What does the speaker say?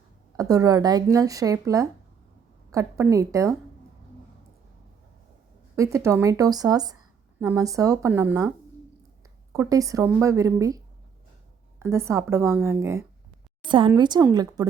அது ஒரு டயக்னல் ஷேப்பில் கட் பண்ணிவிட்டு with tomato sauce நம்ம சர்வ் பண்ணோம்னா குட்டீஸ் ரொம்ப விரும்பி அதை சாப்பிடுவாங்கங்க. சாண்ட்விச் உங்களுக்கு பிடிச்சி.